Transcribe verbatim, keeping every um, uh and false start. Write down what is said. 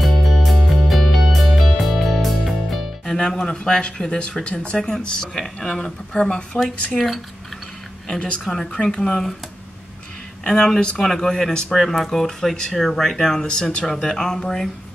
And I'm gonna flash cure this for ten seconds. Okay, and I'm gonna prepare my flakes here and just kinda crinkle them. And I'm just gonna go ahead and spread my gold flakes here right down the center of that ombre.